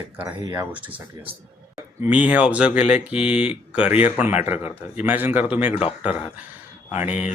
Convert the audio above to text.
करा, हे या गोष्टीसाठी असतं. मी हे ऑब्झर्व केलं आहे की करिअर पण मॅटर करतं. इमॅजिन करा, तुम्ही एक डॉक्टर आहात आणि